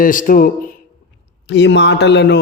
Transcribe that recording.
చేస్తూ ఈ మాటలను.